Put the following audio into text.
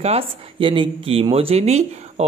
विकास यानी कीमोजेनी।